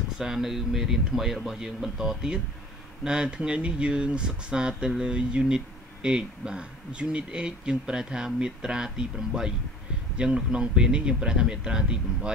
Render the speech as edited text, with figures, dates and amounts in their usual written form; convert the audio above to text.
សិក្សានៅមេរៀនថ្មីរបស់យើងបន្តទៀត ដែលថ្ងៃនេះយើងសិក្សាទៅលើ Unit 8។ បាទ Unit 8 យើងប្រែថាមាត្រាទី8។ អញ្ចឹងនៅក្នុងពេលនេះយើងប្រែថាមាត្រាទី8។